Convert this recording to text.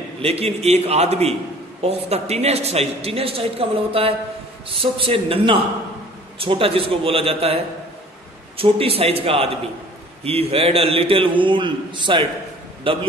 लेकिन एक आदमी, of the tiniest size, tiniest size का मतलब होता है सबसे नन्हा, छोटा जिसको बोला जाता है, छोटी साइज का आदमी। He had a little wool shirt,